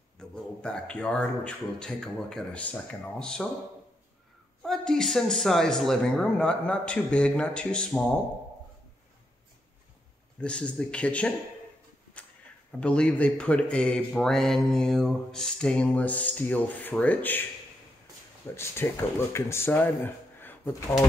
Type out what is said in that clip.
The little backyard, which we'll take a look at a second also. A decent sized living room, not too big, not too small. This is the kitchen. I believe they put a brand new stainless steel fridge. Let's take a look inside with all